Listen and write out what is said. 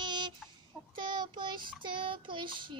Tıpış tıpış.